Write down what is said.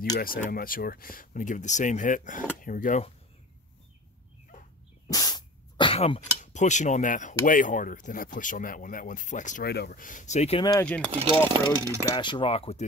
USA, I'm not sure. I'm gonna give it the same hit. Here we go. I'm pushing on that way harder than I pushed on that one. That one flexed right over. So you can imagine if you go off-road and you bash a rock with this.